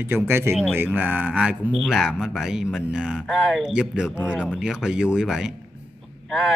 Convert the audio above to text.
Nói chung cái thiện nguyện là ai cũng muốn làm hết vậy, mình giúp được người là mình rất là vui vậy.